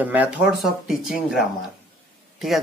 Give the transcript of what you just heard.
Methods of teaching grammar, ঠিক আছে।